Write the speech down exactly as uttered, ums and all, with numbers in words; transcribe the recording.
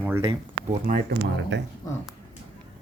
മോളുടെയും പൂർണ്ണമായിട്ടും മാറട്ടെ. ആ.